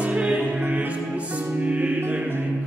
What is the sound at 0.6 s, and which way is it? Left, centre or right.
Music, right.